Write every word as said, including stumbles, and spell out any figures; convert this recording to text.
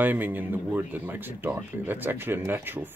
Flaming in the wood that makes it dark there. That's actually a natural.